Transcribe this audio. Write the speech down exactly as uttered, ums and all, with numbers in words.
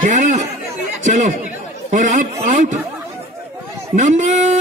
ग्यारह, चलो और अब आउट नंबर।